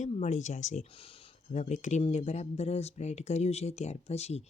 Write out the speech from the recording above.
મળી જશે. હવે આપણે ક્રીમને બરાબર સ્પ્રેડ કર્યું છે. ત્યાર પછી.